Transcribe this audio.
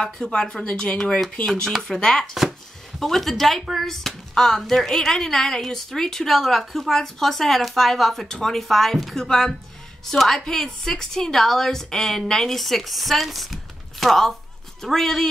Coupon from the January P&G for that. But with the diapers, they're $8.99. I used 3 $2 off coupons, plus I had a 5 off a 25 coupon. So I paid $16.96 for all three of these.